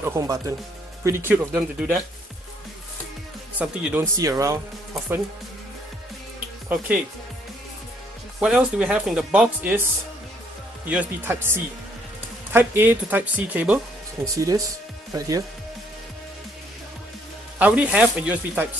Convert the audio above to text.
A home button. Pretty cute of them to do that. Something you don't see around often. Okay. What else do we have in the box is USB Type-C. Type A to Type-C cable. You can see this right here. I already have a USB Type